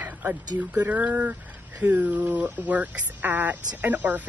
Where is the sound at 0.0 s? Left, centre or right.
Right.